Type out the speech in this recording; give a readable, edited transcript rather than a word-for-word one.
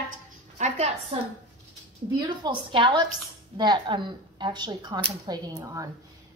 I've got some beautiful scallops that I'm actually contemplating on.